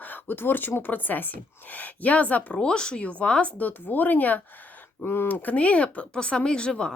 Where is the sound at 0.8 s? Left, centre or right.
Left.